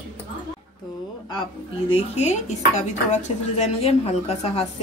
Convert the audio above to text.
तो आप ये देखिए, इसका भी थोड़ा अच्छे से डिजाइन हो गया। हम हल्का सा हाथ से।